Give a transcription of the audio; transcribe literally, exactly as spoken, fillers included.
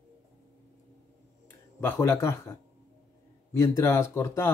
Bajo la caja. Mientras cortaba.